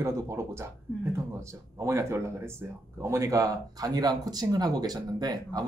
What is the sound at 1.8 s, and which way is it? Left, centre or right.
Speech, right.